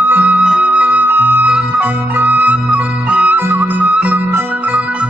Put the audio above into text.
(no speech)